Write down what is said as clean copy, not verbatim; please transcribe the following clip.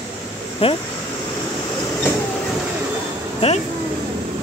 हैं? हैं?